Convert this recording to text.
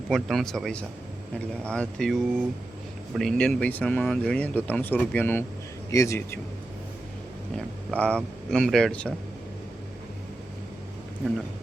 .300 પૈસા. એટલે આ થયું આપણે ઇન્ડિયન પૈસામાં જોઈએ તો 300 રૂપિયાનું કેજી થયું એમ. આ પ્લમ રેડ છે અને.